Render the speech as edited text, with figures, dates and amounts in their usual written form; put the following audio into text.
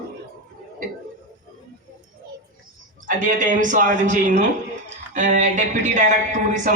അദ്ദേഹത്തെയും സ്വാഗതം ചെയ്യുന്നു. Deputy director tourism.